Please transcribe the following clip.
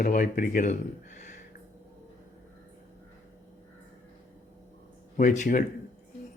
வாய்ப்பிருக்கிறது. முயற்சிகள்.